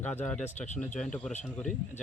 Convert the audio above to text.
গাঁজা ডিস্ট্রাকশনের joint operation করি।